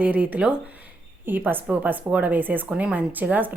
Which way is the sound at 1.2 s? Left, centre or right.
Right.